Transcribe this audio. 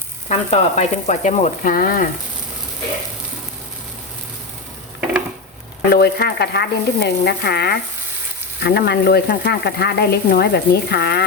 ทำต่อไปจนกว่าจะหมดค่ะ โรยข้างกระทะนิดนึงนะคะ เอาน้ำมันโรยข้างๆกระทะได้เล็กน้อยแบบนี้ค่ะ